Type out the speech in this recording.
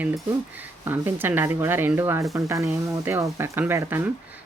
ఎందుకు పంపించండి. అది కూడా రెండు వాడుకుంటాను, ఏమవుతే ఒక పక్కన పెడతాను.